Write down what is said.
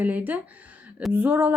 Zor olan.